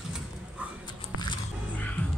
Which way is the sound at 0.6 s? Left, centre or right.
Centre.